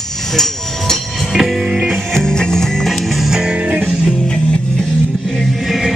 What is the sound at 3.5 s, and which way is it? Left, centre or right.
Music, right.